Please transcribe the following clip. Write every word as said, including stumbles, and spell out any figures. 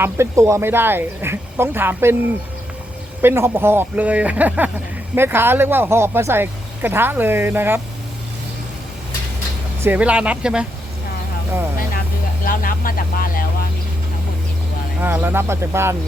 ามเป็นตัวไม่ได้ ต้องถามเป็นเป็นหอบหอบๆเลย แม่ค้าเรียกว่าหอบมาใส่กระทะเลยนะครับ เสียเวลานับใช่ไหม ใช่ค่ะ เออ ไม่นับด้วยเรานับมาจากบ้านแล้วว่ามีทั้งหมดกี่ตัวอะไร อ่าแล้วนับมาจากบ้าน